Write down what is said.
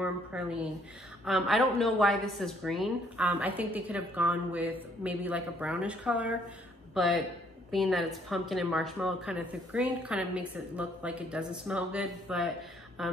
Praline. I don't know why this is green. I think they could have gone with maybe like a brownish color, but being that it's pumpkin and marshmallow, kind of the green kind of makes it look like it doesn't smell good, but